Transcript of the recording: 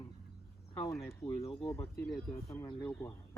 เข้าในปุ๋ยแล้วก็แบคทีเรียจะทำงานเร็วกว่า